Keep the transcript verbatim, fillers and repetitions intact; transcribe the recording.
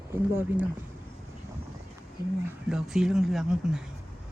เห็นบ่พี่น้อง เห็นบ่ดอกสีเหลืองๆพุ่นน่ะ